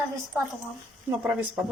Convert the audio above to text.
Prawie spadłam. No prawie spadła.